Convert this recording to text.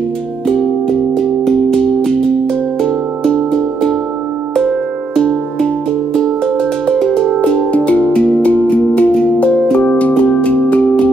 (no speech)